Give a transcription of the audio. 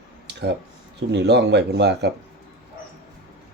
ครับ ซุมนี้รองไว้เพิ่นว่าครับ